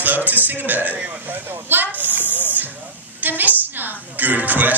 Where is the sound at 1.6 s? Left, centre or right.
Right.